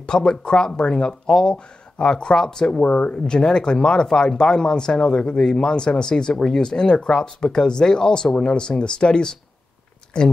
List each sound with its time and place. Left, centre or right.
0.0 s speech: left
2.8 s speech: left
3.1 s speech: left
6.3 s speech: centre
6.6 s speech: left